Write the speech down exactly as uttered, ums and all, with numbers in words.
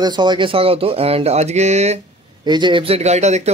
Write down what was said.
সবাইকে স্বাগত। অ্যান্ড আজকে এই যে এফজেড গাড়িটা দেখতে।